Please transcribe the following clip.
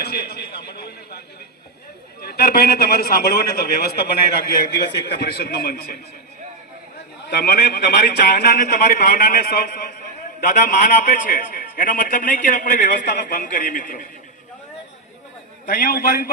ચૈતરભાઈને તમારે સાંભળવું ને તો વ્યવસ્થા બનાવી રાખજો. એક દિવસ એકતા પરિષદનો મંચ છે. તમને તમારી ચાહનાને, તમારી ભાવનાને સૌ દાદા માન આપે છે, એનો મતલબ નહીં કે આપણે વ્યવસ્થાનો ભંગ કરીએ. મિત્રો, અહીંયા ઉભા રહીને.